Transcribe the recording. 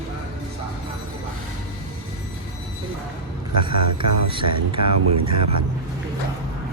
ราคา 995,000